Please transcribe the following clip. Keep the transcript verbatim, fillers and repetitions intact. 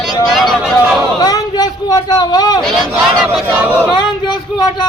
కాంగ్రెస్ కు హటావో, కాంగ్రెస్ కు.